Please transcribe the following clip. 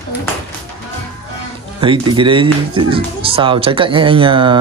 Đấy thì cái đấy xào trái cạnh ấy anh.